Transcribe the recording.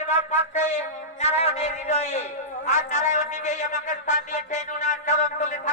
পাশে নারায়ণের হৃদয়ে, আর নারায়ণ নিজেই আমাকে স্থান দিয়েছেন ওনার চরণ তলে।